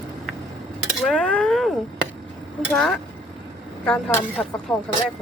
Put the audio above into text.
ว้าว คุณพระ การทำผัดฟักทองครั้งแรก